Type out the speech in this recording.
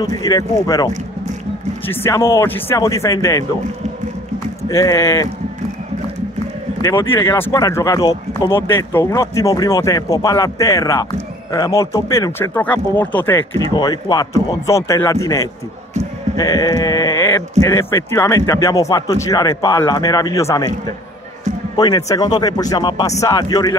Minuti di recupero, ci stiamo difendendo. Devo dire che la squadra ha giocato, come ho detto, un ottimo primo tempo, palla a terra, molto bene, un centrocampo molto tecnico, i quattro con Zonta e Ladinetti. Ed effettivamente abbiamo fatto girare palla meravigliosamente. Poi nel secondo tempo ci siamo abbassati, io.